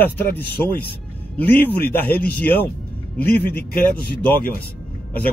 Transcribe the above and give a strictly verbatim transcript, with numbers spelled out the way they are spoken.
Das tradições, livre da religião, livre de credos e dogmas. Mas